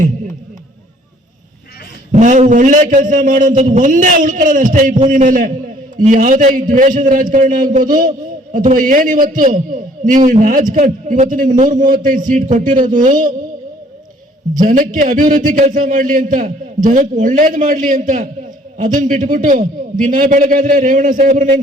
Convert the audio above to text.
ನಾವು ಒಳ್ಳೆ ಕೆಲಸ ಮಾಡುವಂಥದ್ದು ಒಂದೇ ಉಳ್ಕೊಳ್ಳೋದಷ್ಟೇ ಈ ಭೂಮಿ ಮೇಲೆ. ಈ ಯಾವುದೇ ಈ ದ್ವೇಷದ ರಾಜಕಾರಣ ಆಗ್ಬೋದು ಅಥವಾ ಏನಿವತ್ತು ನೀವು ರಾಜಕಾರಣ, ಇವತ್ತು ನಿಮ್ಗೆ 135 ಸೀಟ್ ಕೊಟ್ಟಿರೋದು ಜನಕ್ಕೆ ಅಭಿವೃದ್ಧಿ ಕೆಲಸ ಮಾಡ್ಲಿ ಅಂತ, ಜನಕ್ಕೆ ಒಳ್ಳೇದ್ ಮಾಡ್ಲಿ ಅಂತ. ಅದನ್ನ ಬಿಟ್ಬಿಟ್ಟು ದಿನ ಬೆಳಗಾದ್ರೆ ರೇವಣ್ಣ ಸಾಹೇಬ್ರು.